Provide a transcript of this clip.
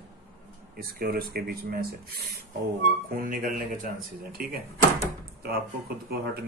इसके और इसके बीच में ऐसे, ओ खून निकलने के चांसेस हैं, ठीक है। तो आपको खुद को हर्ट।